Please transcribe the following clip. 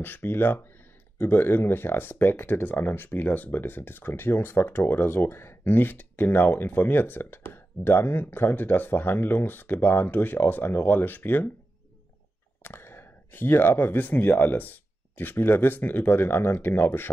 Spieler über irgendwelche Aspekte des anderen Spielers, über dessen Diskontierungsfaktor oder so, nicht genau informiert sind. Dann könnte das Verhandlungsgebaren durchaus eine Rolle spielen. Hier aber wissen wir alles. Die Spieler wissen über den anderen genau Bescheid.